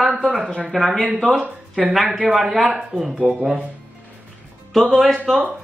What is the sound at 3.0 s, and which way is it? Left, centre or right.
Speech, right.